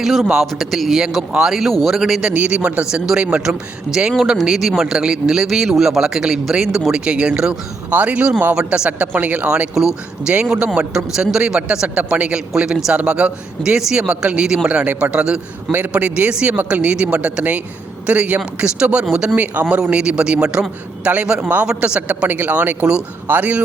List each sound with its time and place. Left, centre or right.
0.0 s a man's voice: centre
2.3 s a man's voice: right
9.7 s a man's voice: centre
10.3 s a man's voice: right
10.9 s a man's voice: centre
13.6 s a man's voice: centre
14.7 s a man's voice: right
22.3 s a man's voice: right